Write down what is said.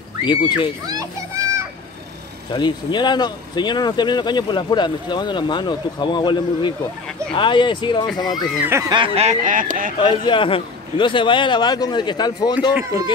Y escuché, salí, señora, no esté abriendo el caño por la pura, me estoy lavando las manos, tu jabón huele muy rico. Ay, ay, sí, la vamos a matar. O sea, no se vaya a lavar con el que está al fondo, porque